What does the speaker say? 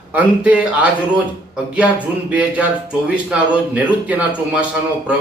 અંતે આજ રોજ 11 જૂન 2024ના રોજ નૈઋત્યના ચોમાસાનો.